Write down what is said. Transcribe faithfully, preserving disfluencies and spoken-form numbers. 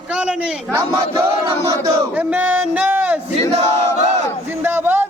పథకాలని నమ్మొద్దు, నమ్మొద్దు. ఎంఎన్ఎస్ జిందాబాద్. జిందాబాద్.